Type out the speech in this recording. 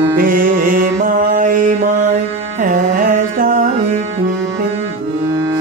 Today my mind has thy creeping.